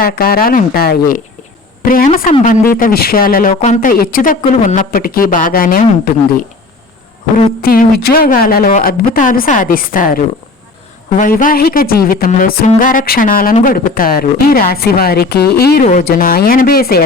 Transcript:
సహకారాలుంటాయి. ప్రేమ సంబంధిత విషయాలలో కొంత హెచ్చుతగ్గులు ఉన్నప్పటికీ బాగానే ఉంటుంది. వృత్తి ఉద్యోగాలలో అద్భుతాలు సాధిస్తారు. వైవాహిక జీవితంలో శృంగార క్షణాలను గడుపుతారు. ఈ రాశి వారికి ఈ రోజున 80%